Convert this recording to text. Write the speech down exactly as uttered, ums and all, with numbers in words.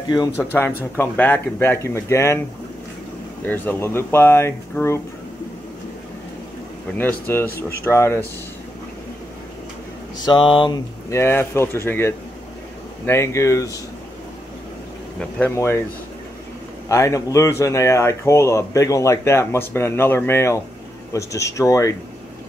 Vacuum, sometimes I'll come back and vacuum again. There's the Leleupi group, Venustus, Rostratus. Some, yeah, filter's gonna get Nangus, Mapemwes. I end up losing a Icola, a big one like that, must have been another male, was destroyed.